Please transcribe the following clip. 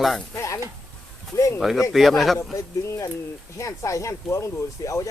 ล่าง ให้อัน เร่ง ตอนนี้ก็เตรียมนะครับ ไปดึงอันแห้นใส่แห้นขวามึงดูสิเอา